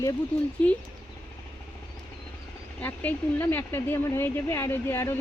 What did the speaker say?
লেবু তুলছি, একটাই তুললাম, একটা দিয়ে আমার হয়ে যাবে। আর ওই যে আরও।